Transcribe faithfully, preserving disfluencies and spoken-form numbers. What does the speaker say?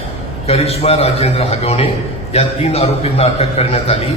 करिश्मा राजेंद्र हगवणे या तीन आरोपींना अटक करण्यात आली.